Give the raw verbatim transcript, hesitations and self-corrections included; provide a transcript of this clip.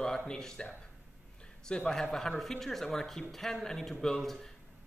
Out in each step. So if I have a hundred features, I want to keep ten, I need to build